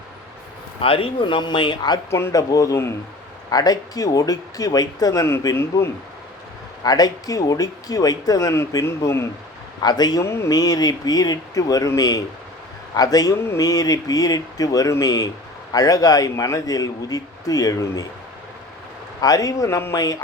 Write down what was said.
அறிவு நம்மை ஆட்கொண்ட போதும் அடக்கி ஒடுக்கி வைத்ததன் பின்பும், அடக்கி ஒடுக்கி வைத்ததன் பின்பும் அதையும் மீறி பீறிட்டு வருமே, அதையும் மீறி பீறிட்டு வருமே, அழகாய் மனதில் உதித்து எழுமே. அறிவு நம்மை.